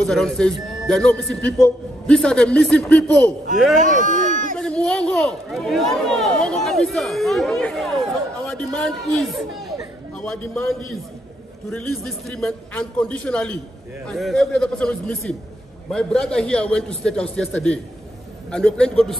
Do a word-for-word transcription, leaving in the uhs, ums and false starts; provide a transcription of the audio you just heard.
Around says there are no missing people. These are the missing people. Yes. Kumbe ni muongo. Muongo kabisa. So our demand is, our demand is to release these three men unconditionally and every other person who is missing. My brother here went to State House yesterday, and we're planning to go to.